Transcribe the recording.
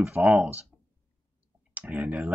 Falls. And